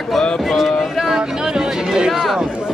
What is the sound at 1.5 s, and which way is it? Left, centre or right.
Speech, right.